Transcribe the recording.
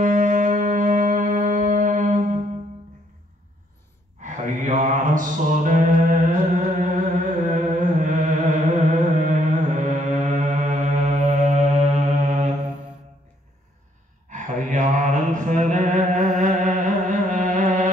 حي على الصلاة. حي على الفلاح.